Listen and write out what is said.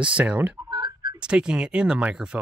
Sound. It's taking it in the microphone.